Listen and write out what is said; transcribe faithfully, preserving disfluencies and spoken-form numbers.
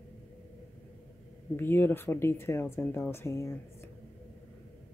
Beautiful details in those hands.